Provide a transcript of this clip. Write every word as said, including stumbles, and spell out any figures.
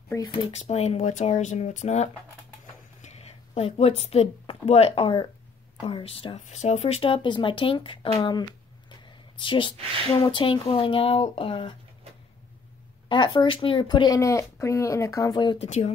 Briefly explain what's ours and what's not. Like, what's the, what are our stuff. So first up is my tank. Um, it's just normal tank rolling out. Uh, at first we were put it in it, putting it in a convoy with the two.